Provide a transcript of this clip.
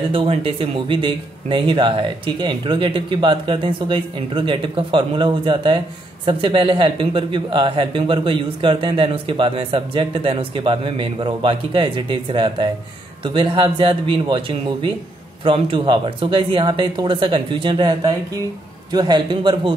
2 घंटे से मूवी देख नहीं रहा है, ठीक है। इंट्रोगेटिव की बात करते हैं। So guys, interrogative का फॉर्मूला हो जाता है, सबसे पहले हेल्पिंग वर्ब का यूज करते हैं, then उसके बाद में सब्जेक्ट, then उसके बाद में मेन वर्ब, बाकी का एडजेक्टिव रहता है। तो will have Zaid been watching movie from 2 hour। So guys, यहाँ पे थोड़ा सा कंफ्यूजन रहता है कि जो हेल्पिंग वर्ब।